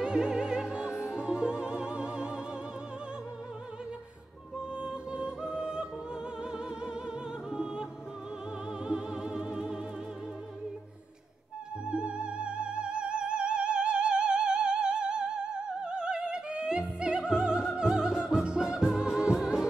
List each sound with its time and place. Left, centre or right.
0.0 s music: centre
4.6 s music: centre
8.8 s music: centre
11.8 s music: centre
17.3 s opera: centre